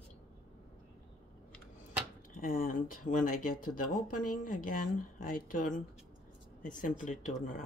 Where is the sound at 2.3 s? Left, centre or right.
Left.